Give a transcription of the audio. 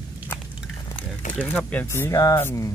เปลี่ยนสีกันครับ เปลี่ยนสีกัน